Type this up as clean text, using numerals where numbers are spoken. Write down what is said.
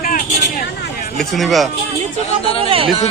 লিচু নিবা? লিচু কত করে? লিচু।